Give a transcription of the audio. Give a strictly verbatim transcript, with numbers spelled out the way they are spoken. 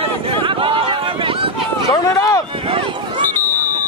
Turn it up!